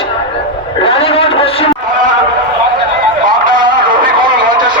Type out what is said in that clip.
Raniganj Paschim Bagdara Rafiqul Manchester.